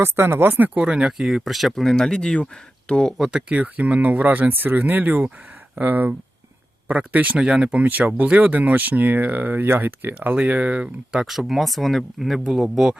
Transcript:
Росте на власних коренях і прищеплений на Лідію, то отаких іменно вражень сірою гнилью практично я не помічав. Були одиночні ягідки, але так, щоб масово не було, бо